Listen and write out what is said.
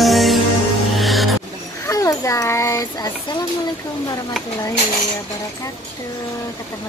Halo guys, assalamualaikum warahmatullahi wabarakatuh. Ketemu